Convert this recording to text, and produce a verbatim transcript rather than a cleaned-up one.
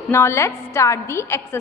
Now let's start the exercise.